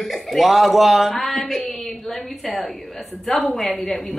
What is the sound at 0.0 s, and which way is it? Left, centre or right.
Speech, centre.